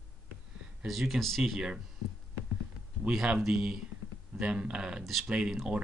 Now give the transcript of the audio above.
As you can see here, we have them displayed in order.